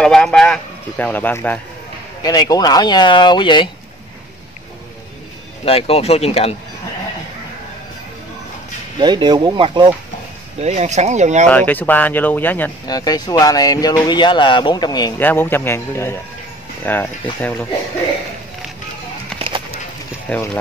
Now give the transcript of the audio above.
Là 33. Chiều cao là 33. Cây này củ nở nha quý vị. Đây có một số chân cành. Để đều bốn mặt luôn. Để ăn sắn vào nhau luôn. Rồi Cây số 3 anh giao lưu giá nhanh. Cây số 3 này em giao lưu với giá là 400.000. Giá 400.000 quý vị. Dạ. Tiếp theo luôn. Tiếp theo là.